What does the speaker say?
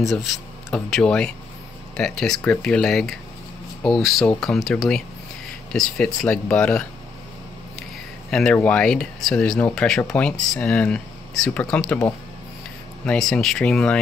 Of joy that just grip your leg oh so comfortably. Just fits like butter. And they're wide, so there's no pressure points, and super comfortable. Nice and streamlined.